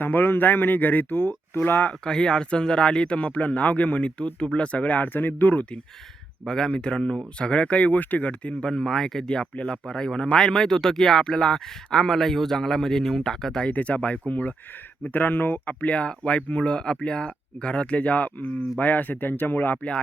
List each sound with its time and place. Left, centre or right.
0.0 s speech: left
1.9 s speech: centre
6.4 s speech: centre
8.7 s speech: centre
13.7 s speech: left